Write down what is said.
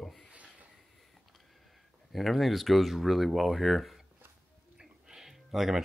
And everything just goes really well here. Like I mentioned,